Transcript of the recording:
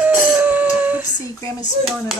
Oopsie, Grandma's spilling it.